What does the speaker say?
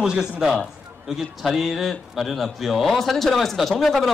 모시겠습니다. 여기 자리를 마련해놨고요. 사진 촬영하겠습니다. 정면 카메라.